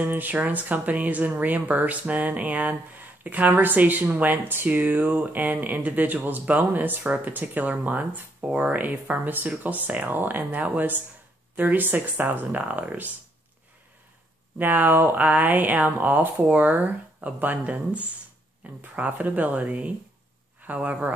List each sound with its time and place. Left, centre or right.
0.0 s speech: right
14.6 s speech: right